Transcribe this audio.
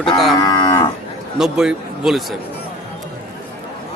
তারা 90 বলেছে।